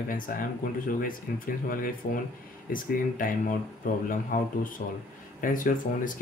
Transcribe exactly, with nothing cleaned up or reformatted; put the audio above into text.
Friends, I am going to show you guys Infinix mobile guys phone screen timeout problem, how to solve. Friends, your phone screen.